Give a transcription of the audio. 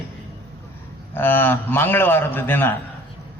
ಮಂಗಳವಾರದ ದಿನ.